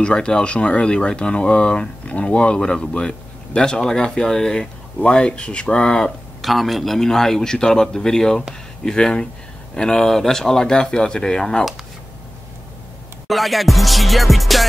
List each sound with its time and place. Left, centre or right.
0.0 s speech: left
6.4 s a man's voice: centre
13.3 s music: centre